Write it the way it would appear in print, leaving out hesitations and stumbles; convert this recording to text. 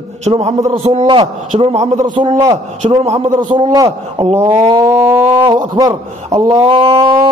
أشهد محمد رسول الله، أشهد محمد رسول الله، أشهد محمد رسول الله. الله أكبر، الله.